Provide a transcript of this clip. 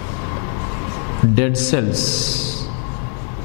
Dead cells.